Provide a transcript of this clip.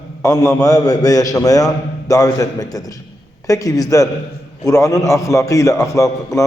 anlamaya ve yaşamaya davet etmektedir. Peki bizler Kur'an'ın ahlakıyla.